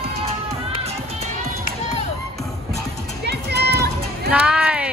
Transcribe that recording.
Nice.